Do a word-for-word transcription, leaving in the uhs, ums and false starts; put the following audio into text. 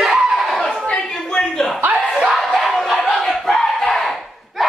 The stinking window! I just got that for my fucking birthday!